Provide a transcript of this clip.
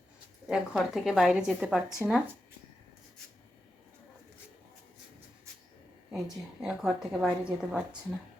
এরা ঘর থেকে বাইরে যেতে পারছে না। এই যে এরা ঘর থেকে বাইরে যেতে পারছে না।